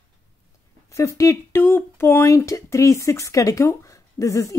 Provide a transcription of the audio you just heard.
52.36 கிடைக்கும். This is.